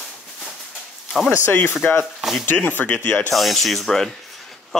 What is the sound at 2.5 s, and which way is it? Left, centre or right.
Speech, left.